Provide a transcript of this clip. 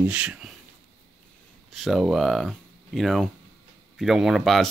So, you know, if you don't want to buy